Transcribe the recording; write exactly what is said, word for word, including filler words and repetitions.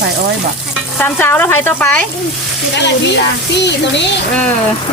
ไผ่อ้อยบอก สามสาวแล้วไผ่ต่อไป สี่ตัวนี้ เออ